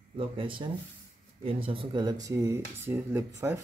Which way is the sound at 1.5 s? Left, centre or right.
Right.